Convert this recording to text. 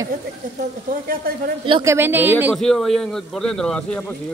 Esto ya está diferente. Los que venden en el cocido ahí por dentro, así ya pues sí.